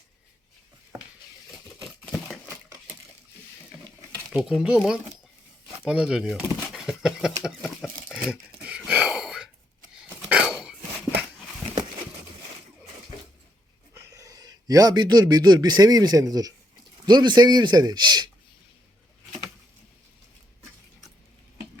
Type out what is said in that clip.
Dokunduğum an bana dönüyor. Ya bir dur, bir dur. Bir seveyim seni, dur. Dur bir seveyim seni. Şşş.